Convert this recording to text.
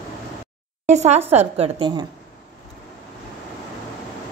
के साथ सर्व करते हैं।